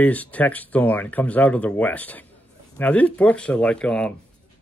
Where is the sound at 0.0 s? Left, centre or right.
Centre.